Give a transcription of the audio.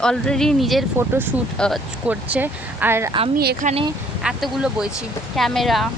Already নিজের photo shoot করছে, আর আমি এখানে এতগুলো বইছি, ক্যামেরা।